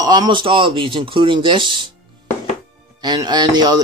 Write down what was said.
Almost all of these, including this and the other.